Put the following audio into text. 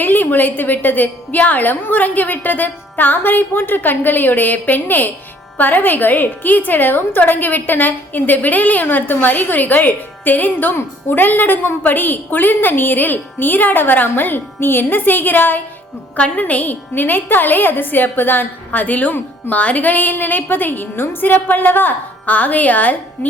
வெள்ளி முளைத்து விட்டது, வியாழம் உறங்கிவிட்டது. தாமரை போன்ற கண்களையுடைய பெண்ணே, பறவைகள் கீச்சிடவும் தொடங்கிவிட்டன. இந்த விடையிலை உணர்த்தும் அறிகுறிகள் தெரிந்தும் உடல் நடுங்கும்படி குளிர்ந்த நீரில் நீராட வராமல் நீ என்ன செய்கிறாய்? கண்ணனை நினைத்தாலே அது சிறப்புதான். அதிலும் மார்கழியில் நினைப்பது இன்னும் சிறப்பல்லவா? ஆகையால் நீ